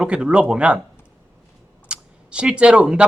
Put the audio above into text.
이렇게 눌러보면 실제로 응답.